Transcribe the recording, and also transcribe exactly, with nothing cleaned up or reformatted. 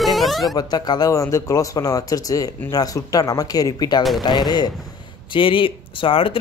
கடைசியில் பார்த்தா கதவை வந்து க்ளோஸ் பண்ண வச்சிருச்சு. நான் சுட்டா நமக்கே ரிப்பீட் ஆகுது டயரு. சரி, ஸோ அடுத்து.